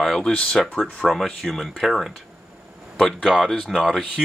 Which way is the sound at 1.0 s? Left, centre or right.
Centre.